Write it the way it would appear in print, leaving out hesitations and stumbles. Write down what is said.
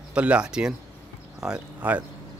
طلاعتين، هاي.